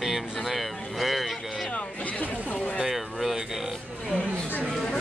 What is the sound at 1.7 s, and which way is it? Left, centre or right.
Speech, left.